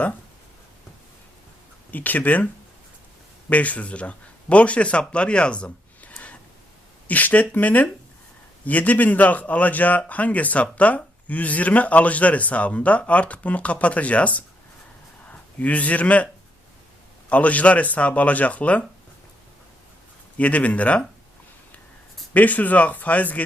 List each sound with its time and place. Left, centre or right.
1.9 s a man's voice: left
3.5 s a man's voice: left
20.4 s a man's voice: left
22.4 s a man's voice: left